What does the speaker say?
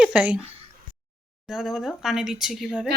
পাই। দাও দাও দাও, কানে দিচ্ছে কিভাবে।